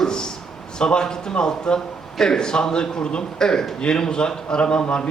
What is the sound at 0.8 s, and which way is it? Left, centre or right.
A man's voice, left.